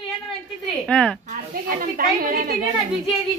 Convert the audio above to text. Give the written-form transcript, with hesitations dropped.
ಏನಾರ ಅಂತಿದ್ರಿ. ಕೈ ಮುಗಿತೀನಿ, ನಾ ಬಿಜಿ.